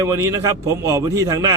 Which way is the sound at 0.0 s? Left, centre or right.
Centre.